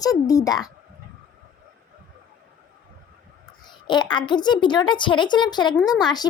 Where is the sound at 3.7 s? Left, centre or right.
Centre.